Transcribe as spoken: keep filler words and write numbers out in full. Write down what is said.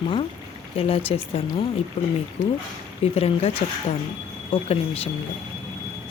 ఉప్మా ఎలా చేస్తానో ఇప్పుడు మీకు వివరంగా చెప్తాను ఒక్క నిమిషంలో.